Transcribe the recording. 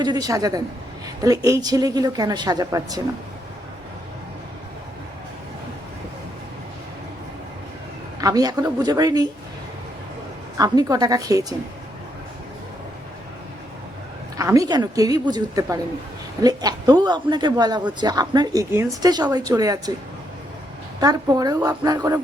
যদি সাজা দেন, তাহলে এই ছেলেগুলো কেন সাজা পাচ্ছে না? আমি এখনো বুঝে পারিনি আপনি ক টাকা খেয়েছেন। আমি কেন কেউই বুঝে উঠতে পারেনি। তাহলে এত আপনাকে বলা হচ্ছে, আপনার এগেনস্টে সবাই চলে যাচ্ছে, তারপরেও আপনার কোনো